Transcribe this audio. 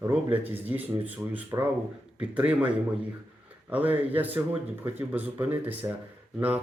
Роблять і здійснюють свою справу, підтримаємо їх. Але я сьогодні б хотів би зупинитися на